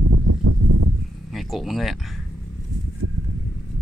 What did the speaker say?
Ngay cổ mọi người ạ.